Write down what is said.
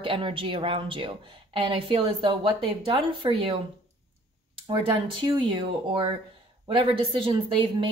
Energy around you. And I feel as though what they've done for you or done to you or whatever decisions they've made.